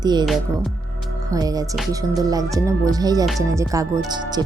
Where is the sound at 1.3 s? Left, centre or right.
Centre.